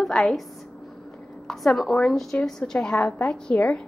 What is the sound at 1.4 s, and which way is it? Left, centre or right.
A woman's voice, centre.